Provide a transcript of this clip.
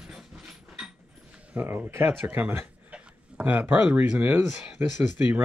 Uh-oh, the cats are coming. Part of the reason is this is the